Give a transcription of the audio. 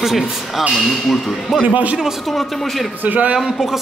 Por quê? Ah, mano, não curto. Mano, imagina você tomando termogênico, você já é um pouco.